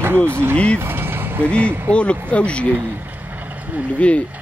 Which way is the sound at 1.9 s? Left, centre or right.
Centre.